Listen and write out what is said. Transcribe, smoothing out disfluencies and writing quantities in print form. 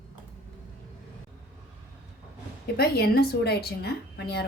இப்போ எண்ணெய் சூடாயிடுச்சுங்க. பணியாரம்.